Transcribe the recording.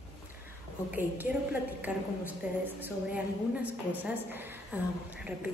Ok, quiero platicar con ustedes sobre algunas cosas.